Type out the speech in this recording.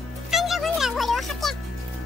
Andhra gundra goli o hapkhe.